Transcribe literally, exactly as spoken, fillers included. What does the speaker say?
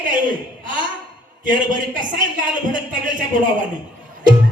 काय होय? हा. केरबरी कसा आहे लाल भडक तव्याच्या बुडावानी.